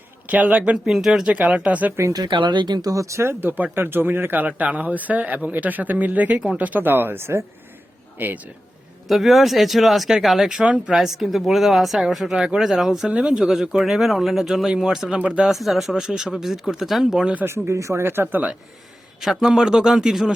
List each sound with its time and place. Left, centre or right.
0.3 s speech: right
0.9 s speech: centre
1.2 s speech: right
3.0 s speech: right
3.4 s a man's voice: right
9.0 s speech: centre
10.6 s speech: right
10.9 s speech: centre
13.1 s speech: centre
13.4 s speech: centre
17.4 s speech: right
19.2 s speech: centre